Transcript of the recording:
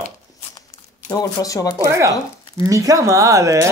Andiamo col prossimo pacchetto. Oh, raga, mica male.